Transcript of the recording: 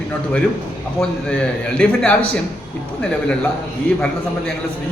മുന്നോട്ട് വരും. അപ്പോൾ LDFന്റെ ആവശ്യം ഇപ്പോൾ നിലവിലുള്ള ഈ ഭരണസമിതി ഞങ്ങളുടെ.